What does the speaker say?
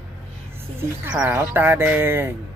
สีขาวตาแดง